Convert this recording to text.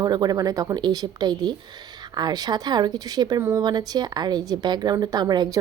করে বানাই তখন এই শেপটাই দিই। আর সাথে আরও কিছু শেপের মোমো বানাচ্ছি। আর এই যে ব্যাকগ্রাউন্ডে তো আমার একজন।